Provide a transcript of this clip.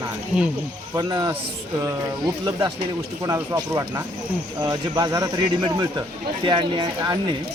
पण उपलब्ध असलेल्या गोष्टी कोणालाच वापरू वाटणार. जे बाजारात रेडीमेड मिळतं ते आणणे.